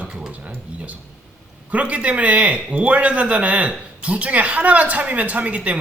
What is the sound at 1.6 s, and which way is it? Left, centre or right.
Speech, right.